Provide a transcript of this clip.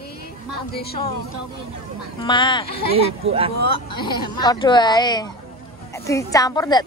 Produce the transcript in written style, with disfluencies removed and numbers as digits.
Mak desa. Mak. Ibu ah. Padha ae. Dicampur ndak.